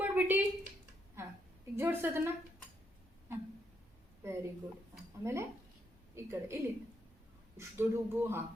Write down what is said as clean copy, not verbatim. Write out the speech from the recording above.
ಮಾಡ್ಬಿಟ್ಟಿ. ಹಾಂ, ಈಗ ಜೋಡ್ಸೋದನ್ನ. ಹಾಂ, ವೆರಿ ಗುಡ್. ಆಮೇಲೆ ಈ ಕಡೆ ಇಲ್ಲಿ ಇಷ್ಟು ದೊಡ್ಡ ಹುಬ್ಬು. ಹಾಂ.